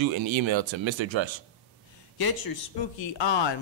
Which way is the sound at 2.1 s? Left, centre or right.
Left.